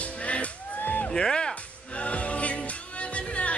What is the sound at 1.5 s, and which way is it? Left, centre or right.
Music, left.